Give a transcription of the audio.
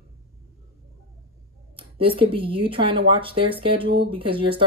This could be you trying to watch their schedule because you're starting.